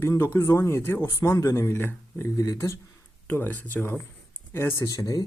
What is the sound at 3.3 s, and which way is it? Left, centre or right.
Speech, left.